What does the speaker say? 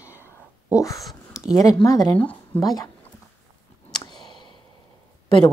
Uf, y eres madre, ¿no? Vaya. Pero